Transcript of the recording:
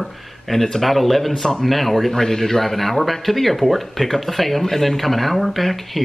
And it's about 11 something now. We're getting ready to drive an hour back to the airport, pick up the fam, and then come an hour back here.